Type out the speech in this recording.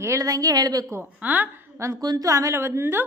ಹೇಳ್ದಂಗೆ ಹೇಳಬೇಕು. ಹಾಂ, ಒಂದು ಕುಂತು ಆಮೇಲೆ ಒಂದು.